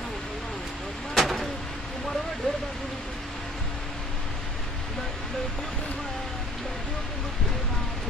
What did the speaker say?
उमरवे ढेर बा दुनू के। लड़कियों के ढेर बा।